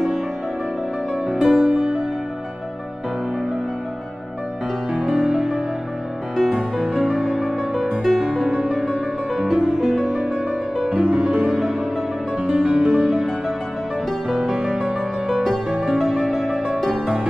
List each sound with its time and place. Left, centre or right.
1.2 s music: centre
5.0 s music: centre
6.3 s music: centre
10.8 s music: right
11.3 s music: centre
14.3 s music: centre